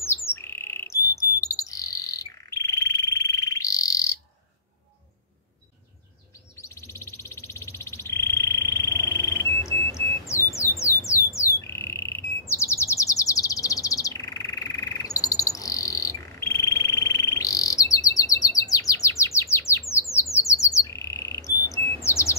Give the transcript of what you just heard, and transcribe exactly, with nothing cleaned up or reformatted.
(no speech)